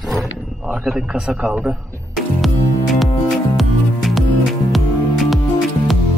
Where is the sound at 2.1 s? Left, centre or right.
Centre.